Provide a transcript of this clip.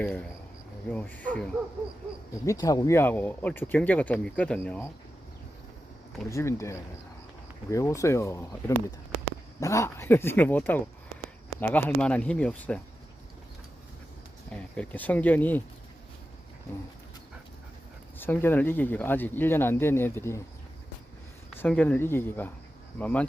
요 밑에하고 위하고 얼추 경계가 좀 있거든요. 우리 집인데 왜 오세요? 이럽니다. 나가! 이러지는 못하고 나가 할 만한 힘이 없어요. 예, 그렇게 성견을 이기기가 아직 1년 안 된 애들이 성견을 이기기가 만만치.